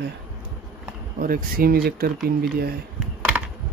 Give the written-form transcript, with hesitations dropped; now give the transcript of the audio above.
और एक SIM ejector pin भी दिया है।